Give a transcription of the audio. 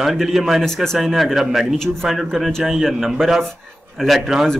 के लिए माइनस का साइन है। अगर आप magnitude find out करना चाहें या number of electrons.